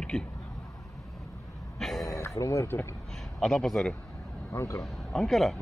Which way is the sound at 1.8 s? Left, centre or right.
Centre.